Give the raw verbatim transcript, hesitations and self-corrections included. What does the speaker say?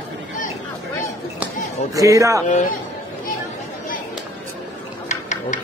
Gira.